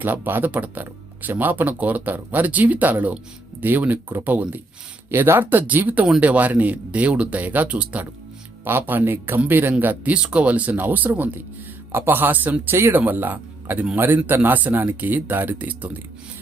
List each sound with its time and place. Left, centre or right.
0.0 s speech: right
8.6 s a man's voice: right